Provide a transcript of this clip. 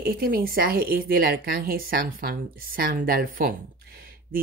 Este mensaje es del arcángel Sandalfón.